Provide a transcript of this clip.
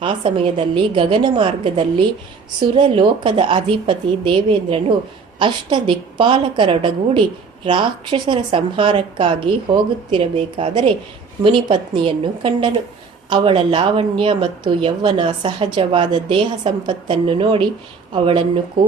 ಆ ಸಮಯದಲ್ಲಿ ಗಗನ ಮಾರ್ಗದಲ್ಲಿ ಸುರಲೋಕದ ಅಧಿಪತಿ ದೇವೇಂದ್ರನು ಅಷ್ಟದಿಕ್ಪಾಲಕರೊಡಗೂಡಿ ರಾಕ್ಷಸರ ಸಂಹಾರಕ್ಕಾಗಿ ಹೋಗುತ್ತಿರಬೇಕಾದರೆ ಮುನಿಪತ್ನಿಯನ್ನು ಕಂಡನು. ಅವಳ ಲಾವಣ್ಯ ಮತ್ತು ಯೌವನ, ಸಹಜವಾದ ದೇಹ ಸಂಪತ್ತನ್ನು ನೋಡಿ ಅವಳನ್ನು.